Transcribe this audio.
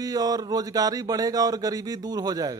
और रोजगारी बढ़ेगा और गरीबी दूर हो जाएगा।